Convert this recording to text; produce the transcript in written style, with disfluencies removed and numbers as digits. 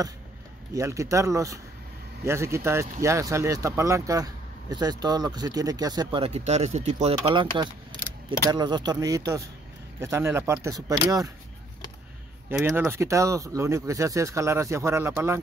Y al quitarlos ya se quita, ya sale esta palanca. Esto es todo lo que se tiene que hacer para quitar este tipo de palancas. Quitar los dos tornillitos que están en la parte superior. Y habiéndolos quitados, lo único que se hace es jalar hacia afuera la palanca.